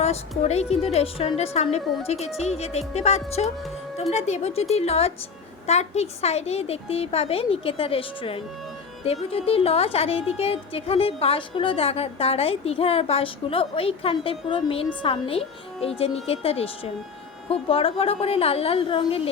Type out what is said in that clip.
Cross করেই কিন্তু রেস্টুরেন্টের সামনে পৌঁছে গেছি। যে দেখতে পাচ্ছ তোমরা দেবজ্যোতি লজ, তার ঠিক সাইডে দেখতেই পাবে নিকেতা রেস্টুরেন্ট, দেবজ্যোতি লজ। আর এদিকে যেখানে বাসগুলো দাঁড়ায়, দীঘার বাসগুলো, ওইখানটায় পুরো মেন সামনেই এই যে নিকেতা রেস্টুরেন্ট। খুব বড় বড় করে লাল লাল রঙের।